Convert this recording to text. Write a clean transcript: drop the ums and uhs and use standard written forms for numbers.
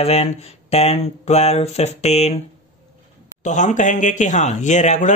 10, 12, 15। तो हम कहेंगे कि हाँ, ये रेगुलर।